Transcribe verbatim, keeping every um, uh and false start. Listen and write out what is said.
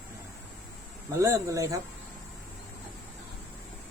มาเริ่มกันเลยครับ